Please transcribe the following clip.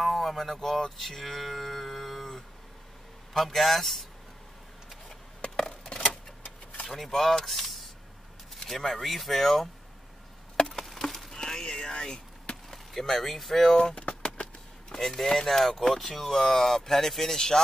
I'm gonna go to pump gas. 20 bucks. Get my refill. Ay, ay, ay. Get my refill. And then go to Planet Fitness shop.